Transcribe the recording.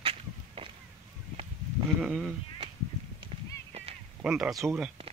Cuánta basura.